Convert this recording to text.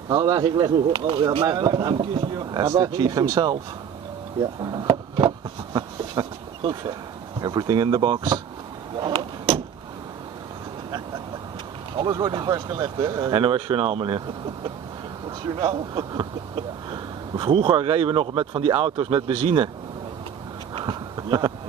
Oh, wacht, ik leg nog. Oh, ja, maar That's the chief himself. Ja. Goed zo. Everything in the box. Alles wordt hier vastgelegd, hè? NOS Journaal, meneer. Het journaal. Vroeger reden we nog met van die auto's met benzine. Ja.